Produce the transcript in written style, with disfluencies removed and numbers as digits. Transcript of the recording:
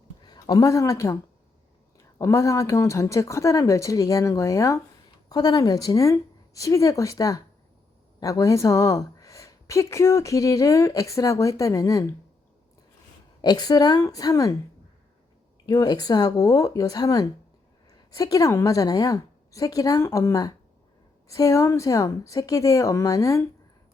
엄마 삼각형. 엄마 삼각형 전체 커다란 멸치를 얘기하는 거예요. 커다란 멸치는 10이 될 것이다 라고 해서 PQ 길이를 X라고 했다면은 X랑 3은 요 X하고 요 3은 새끼랑 엄마잖아요. 새끼랑 엄마. 새엄, 새엄. 새끼 대 엄마는.